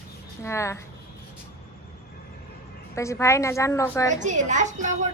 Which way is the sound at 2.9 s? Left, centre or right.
Centre.